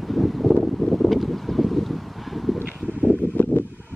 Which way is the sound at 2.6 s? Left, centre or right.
Left.